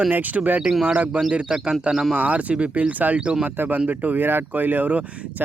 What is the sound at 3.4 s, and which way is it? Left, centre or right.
Speech, right.